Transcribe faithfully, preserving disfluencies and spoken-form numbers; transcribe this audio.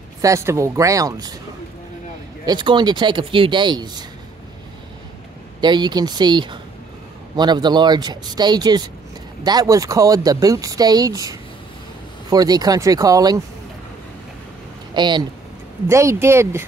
Festival grounds. It's going to take a few days. There you can see one of the large stages. That was called the boot stage for the Country Calling. And they did